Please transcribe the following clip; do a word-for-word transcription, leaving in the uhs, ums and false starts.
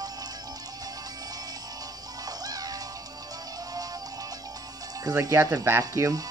'Cause, like, you have to vacuum.